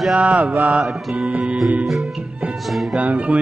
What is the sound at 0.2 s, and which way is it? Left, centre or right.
Mantra, right.